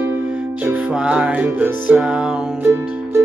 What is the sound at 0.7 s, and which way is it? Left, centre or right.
Music, right.